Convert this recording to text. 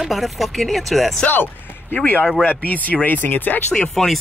I'm about to fucking answer that. So here we are, we're at BC Racing. It's actually a funny